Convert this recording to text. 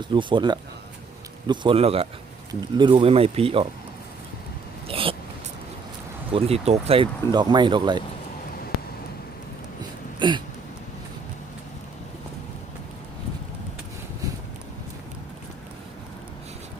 ฤดูฝนแล้ว ฤดูฝนแล้วก็ ฤดูใบไม้ผลิออก ฝนที่ตกใส่ดอกไม้ดอกไหล